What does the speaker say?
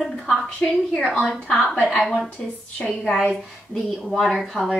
Concoction here on top, but I want to show you guys the watercolor.